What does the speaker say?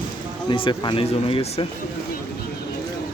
নিচে পানি জমে গেছে।